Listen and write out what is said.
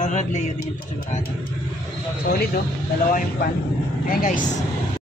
Red Leo din ito sigurado. Solid oh, dalawa yung pan. Ayan guys.